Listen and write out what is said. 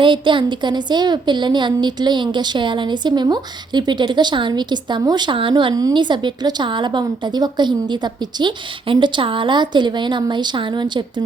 అయితే అందుకనేసి పిల్లని అన్నిట్లో ఎంగేజ్ చేయాలనేసి మేము రిపీటెడ్గా షాన్వికి ఇస్తాము. షాను అన్ని సబ్జెక్టులో చాలా బాగుంటుంది, ఒక్క హిందీ తప్పించి. అండ్ చాలా తెలివైన అమ్మాయి షాను అని చెప్తుంటారు.